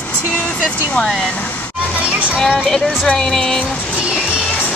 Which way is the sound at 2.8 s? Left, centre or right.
Left.